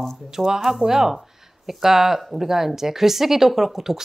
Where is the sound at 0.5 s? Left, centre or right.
Centre.